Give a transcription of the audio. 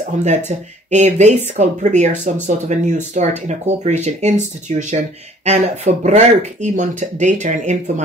Omdat een weegschaal probeert some sort of a new start in a corporation institution en verbruik iemand data en informatie.